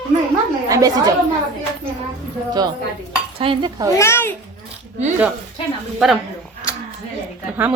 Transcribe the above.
અહીં બેસી જાઓ. જો છાયા દેખાવ. જો પરમ. હા.